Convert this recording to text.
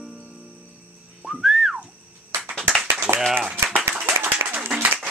Yeah.